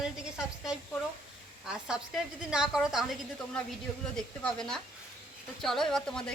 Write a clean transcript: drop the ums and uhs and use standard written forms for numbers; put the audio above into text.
চ্যানেলটিকে সাবস্ক্রাইব করো, আর সাবস্ক্রাইব যদি না করো তাহলে কিন্তু তোমরা ভিডিওগুলো দেখতে পাবে না। তো চলো এবার তোমাদের।